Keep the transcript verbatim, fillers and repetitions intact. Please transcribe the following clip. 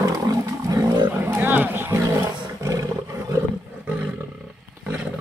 Oh my gosh.